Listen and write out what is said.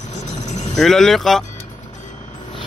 إلى اللقاء.